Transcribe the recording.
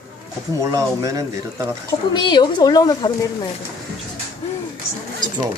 거품 올라오면은 내렸다가 다시 거품이 여기서 올라오면 바로 내려놔야 돼. 집중하고.